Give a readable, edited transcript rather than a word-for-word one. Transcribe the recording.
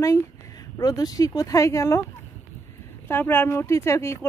নাই, রোদসী কোথায় গেল? তারপরে আমি ও টিচারকে।